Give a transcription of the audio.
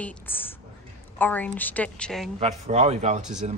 Seats, orange stitching. I've had Ferrari valeters in them.